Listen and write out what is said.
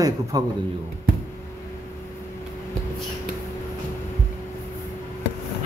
급하거든요.